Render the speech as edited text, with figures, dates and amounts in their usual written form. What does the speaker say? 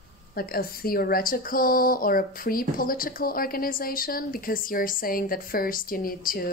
Like a theoretical or a pre-political organization? Because you're saying that first you need to